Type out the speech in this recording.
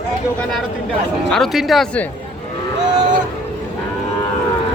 আরো তিনটা আছে।